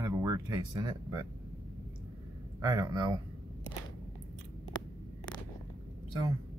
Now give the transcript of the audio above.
Kind of a weird taste in it, but I don't know. So,